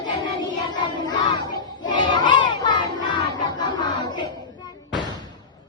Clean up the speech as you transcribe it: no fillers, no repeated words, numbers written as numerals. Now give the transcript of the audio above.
ಜನನಿಯ ತನುಜಾತೆ, ಜಯ ಹೇ ಕರ್ನಾಟಕ ಮಾತೆ.